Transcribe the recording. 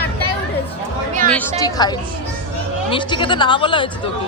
মিষ্টি খাই, মিষ্টি খেতে না বলা হয়েছে তোকে।